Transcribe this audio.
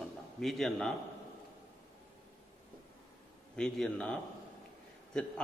Median nerve, median nerve. Then